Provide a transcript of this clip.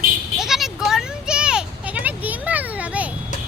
এখানে গরম যে, এখানে ডিম ভাজা যাবে।